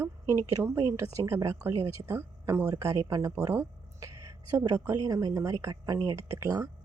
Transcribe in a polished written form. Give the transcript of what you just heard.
இன்றைக்கி ரொம்ப இன்ட்ரெஸ்டிங்காக ப்ரக்கோலியை வச்சு தான் நம்ம ஒரு கறி பண்ண போகிறோம். ஸோ ப்ரக்கோலியை நம்ம இந்த மாதிரி கட் பண்ணி எடுத்துக்கலாம்.